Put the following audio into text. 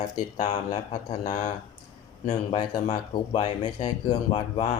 ติดตามและพัฒนา 1 ใบสมัครทุกใบไม่ใช่เครื่องวัดว่า